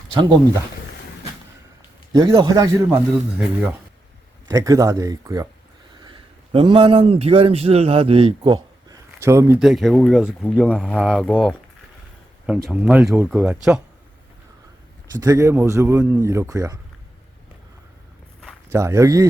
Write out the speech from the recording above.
창고입니다. 여기다 화장실을 만들어도 되고요. 데크 다 되어 있고요. 웬만한 비가림 시설 다 되어 있고, 저 밑에 계곡에 가서 구경하고 그럼 정말 좋을 것 같죠? 주택의 모습은 이렇고요. 자, 여기.